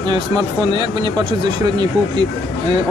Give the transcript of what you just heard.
Smartfony, jakby nie patrzeć, ze średniej półki.